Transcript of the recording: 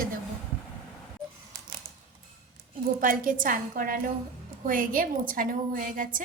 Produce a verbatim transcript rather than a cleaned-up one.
দেবো। গোপালকে চান করানো হয়ে গিয়ে মোছানো হয়ে গেছে।